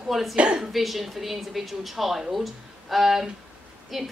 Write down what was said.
Quality of provision for the individual child.